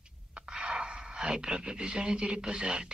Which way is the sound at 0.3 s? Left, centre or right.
Right.